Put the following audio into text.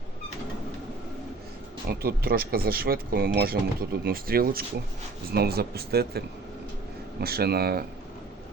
Отут трошки зашвидко, ми можемо тут одну стрілочку знов запустити. Машина.